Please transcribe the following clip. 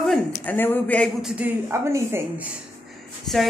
Oven, and then we'll be able to do oveny things. So